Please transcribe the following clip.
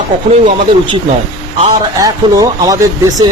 কখনোই আমাদের উচিত নয়। আর এক হলো আমাদের দেশে।